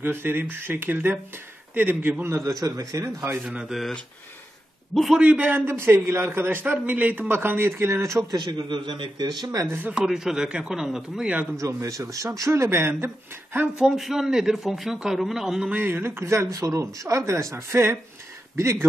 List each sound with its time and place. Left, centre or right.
0.0 s a man's voice: right
2.2 s speech: right
2.5 s speech: right
3.4 s speech: centre
5.2 s a man's voice: centre
5.7 s speech: right
6.7 s speech: right
8.3 s a man's voice: right
9.5 s speech: right
9.9 s speech: centre
11.5 s speech: right
13.7 s a man's voice: centre
15.7 s speech: right